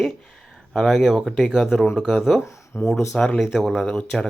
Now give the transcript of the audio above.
అలాగే ఒకటి కాదు రెండు కాదు 3 సార్లు అయితే వచ్చాడు.